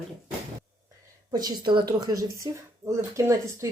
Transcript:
Почистила трохи живців, але в кімнаті стоїть.